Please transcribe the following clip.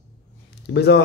Thì bây giờ.